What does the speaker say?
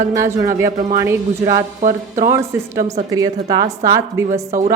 વિભાગના જણાવ્યા પ્રમાણે ગુજરાત પર ત્રણ સિસ્ટમ સક્રિય થતાં 7 દિવસ.